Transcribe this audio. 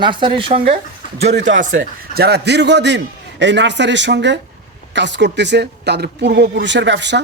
নার্সারির সঙ্গে জড়িত আছে, যারা দীর্ঘদিন এই নার্সারির সঙ্গে কাজ করতেছে, তাদের পূর্বপুরুষের ব্যবসা।